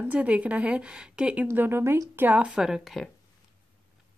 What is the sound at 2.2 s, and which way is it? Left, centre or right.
Speech, centre.